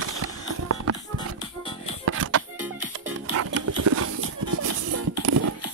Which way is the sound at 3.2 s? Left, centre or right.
Right.